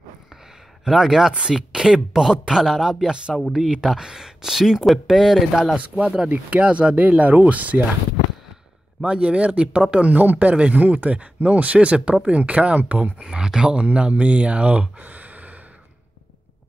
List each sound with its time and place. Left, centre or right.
0.8 s speech: centre
5.8 s speech: right
7.0 s speech: right
9.0 s speech: right
10.1 s speech: right
13.2 s speech: centre; by 15.5 s right